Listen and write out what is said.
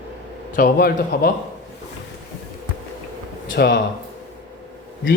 자, 봐봐. 일단 봐봐. 자,